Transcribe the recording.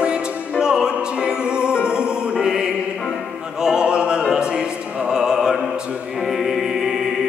Sweet low tuning, and all the lassies turn to him.